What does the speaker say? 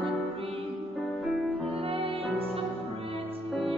Green, playing so pretty.